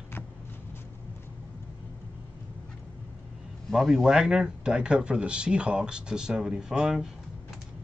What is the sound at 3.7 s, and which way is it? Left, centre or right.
Speech, centre.